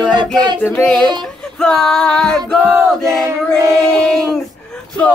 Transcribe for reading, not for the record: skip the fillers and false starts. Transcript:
Love gave to me 5 golden rings.